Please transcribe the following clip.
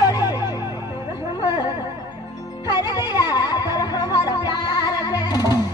तोर हमर हर दिया तोर हमर प्यार के।